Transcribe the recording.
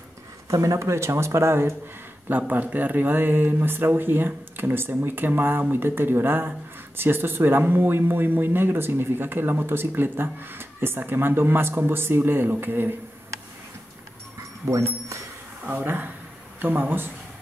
También aprovechamos para ver la parte de arriba de nuestra bujía, que no esté muy quemada, muy deteriorada. Si esto estuviera muy, muy, muy negro, significa que la motocicleta está quemando más combustible de lo que debe. Bueno, ahora tomamos